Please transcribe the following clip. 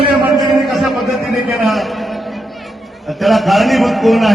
मंडळींनी कशा पद्धतीने केला, त्याला कारणीभूत कोण आहे?